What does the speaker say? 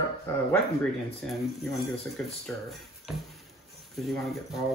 Wet ingredients in, you want to give this a good stir because you want to get all